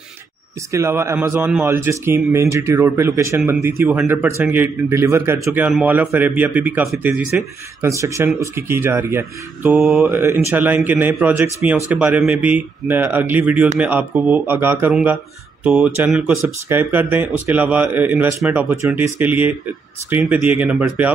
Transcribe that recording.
इसके अलावा Amazon mall, जिसकी main GT road पे लोकेशन बनती थी, वो 100% ये डिलीवर कर चुके हैं और मॉल ऑफ अरेबिया पे भी काफ़ी तेज़ी से कंस्ट्रक्शन उसकी की जा रही है। तो इंशाल्लाह इनके नए प्रोजेक्ट्स भी हैं, उसके बारे में भी अगली वीडियोज़ में आपको वो आगाह करूँगा। तो चैनल को सब्सक्राइब कर दें। उसके अलावा इन्वेस्टमेंट अपॉर्चुनिटीज़ के लिए स्क्रीन पे दिए गए नंबर्स पे आप।